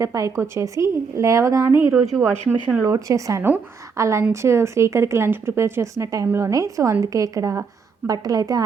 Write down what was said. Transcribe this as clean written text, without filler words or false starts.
పైకి వచ్చేసి లేవగానే ఈరోజు washing machine load చేశాను. ఆ లంచ్ శ్రీకర్కి లంచ్ ప్రిపేర్ చేస్తున్న టైంలోనే. సో అందుకే ఇక్కడ బట్టలు అయితే.